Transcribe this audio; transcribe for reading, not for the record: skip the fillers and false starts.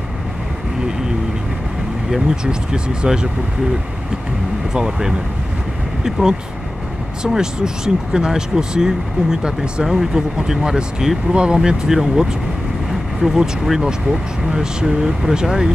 E é muito justo que assim seja, porque vale a pena. E pronto, são estes os 5 canais que eu sigo com muita atenção e que eu vou continuar a seguir. Provavelmente virão outros que eu vou descobrindo aos poucos, mas para já é isto.